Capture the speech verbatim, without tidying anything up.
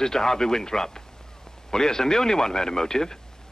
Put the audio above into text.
Mister Harvey Winthrop. Well, yes, I'm the only one who had a motive.